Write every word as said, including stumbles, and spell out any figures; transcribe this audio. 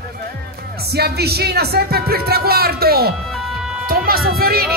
Si avvicina sempre più il traguardo. Tommaso Fiorini.